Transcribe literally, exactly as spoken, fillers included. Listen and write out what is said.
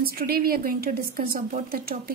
Today we are going to discuss about the topic.